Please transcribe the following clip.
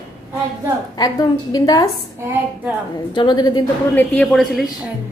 একদম একদম বিন্দাস, একদম। জন্মদিনের দিন তো পুরো নেতিয়ে পড়েছিলিস।